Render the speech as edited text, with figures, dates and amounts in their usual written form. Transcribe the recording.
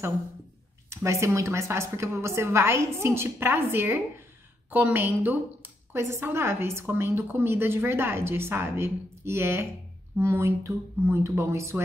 Vai ser muito mais fácil porque você vai sentir prazer comendo coisas saudáveis, comendo comida de verdade, sabe? E é muito, muito bom. Isso.